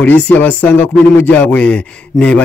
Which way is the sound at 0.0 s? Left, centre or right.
Centre.